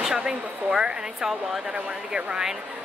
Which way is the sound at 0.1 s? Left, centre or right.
Centre.